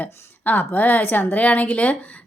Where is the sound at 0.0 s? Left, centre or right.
Left.